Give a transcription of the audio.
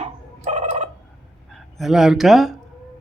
நல்லா இருக்கா?